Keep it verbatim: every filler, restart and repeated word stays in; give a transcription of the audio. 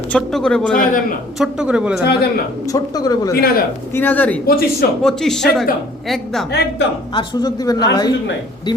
ছোট্ট করে বলে দেন। ছয় হাজার না। ছোট্ট করে বলে দেন। ছয় হাজার না। ছোট্ট করে বলে দেন। তিন হাজার। তিন হাজারই। পঁচিশশো। পঁচিশশো টাকা। একদম। একদম। একদম। আর সুযোগ দিবেন না ভাই। আর সুযোগ নাই। ডিম।